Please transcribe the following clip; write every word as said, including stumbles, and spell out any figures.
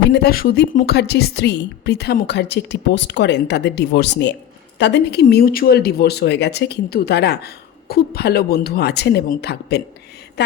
অভিনেতা সুদীপ মুখার্জির স্ত্রী পৃথা মুখার্জি একটি পোস্ট করেন তাদের ডিভোর্স নিয়ে। তাদের নাকি মিউচুয়াল ডিভোর্স হয়ে গেছে, কিন্তু তারা খুব ভালো বন্ধু আছেন এবং থাকবেন।